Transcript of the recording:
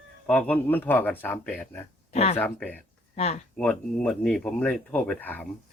พอมันพอกัน38นะงวด38 ค่ะ งวดนี้ผมเลยโทรไปถาม